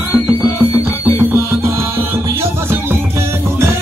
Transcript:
Iyo fashe.